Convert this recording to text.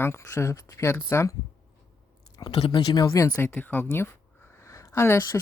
Przy twierdze, który będzie miał więcej tych ogniw, ale jeszcze